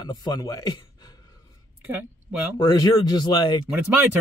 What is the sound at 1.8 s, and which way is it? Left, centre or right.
Speech, centre.